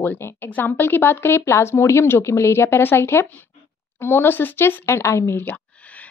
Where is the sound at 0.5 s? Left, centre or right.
Left.